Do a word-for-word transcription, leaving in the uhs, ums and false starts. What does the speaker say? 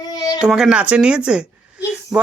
তোমাকে নাচে নিয়েছে?